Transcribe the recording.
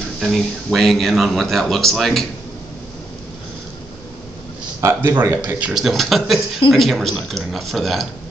Any weighing in on what that looks like? They've already got pictures. Our camera's not good enough for that.